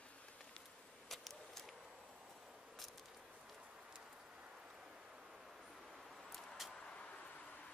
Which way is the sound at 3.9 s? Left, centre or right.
Right.